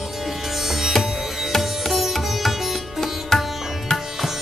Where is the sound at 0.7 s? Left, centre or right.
Centre.